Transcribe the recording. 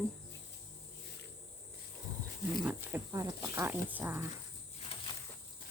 Ay para pakain sa.